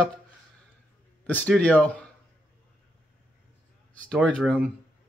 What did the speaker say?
Up the studio storage room.